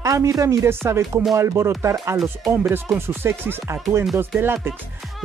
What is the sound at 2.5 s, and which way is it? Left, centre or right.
Speech, right.